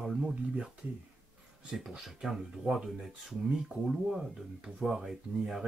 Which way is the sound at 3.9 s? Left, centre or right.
Centre.